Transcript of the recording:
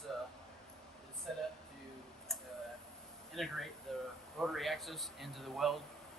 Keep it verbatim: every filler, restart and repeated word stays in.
Uh, is set up to uh, integrate the rotary axis into the weld.